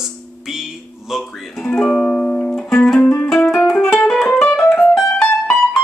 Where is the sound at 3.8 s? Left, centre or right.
Left.